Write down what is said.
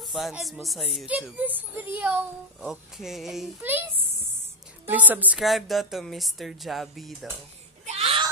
Fans mo sa YouTube. Skip this video. Okay. Please. Please subscribe daw to Mr. Jabby daw.